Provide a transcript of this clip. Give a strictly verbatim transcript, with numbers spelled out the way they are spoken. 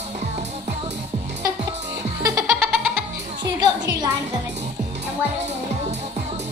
She's got two lines on her cheek and one on her nose.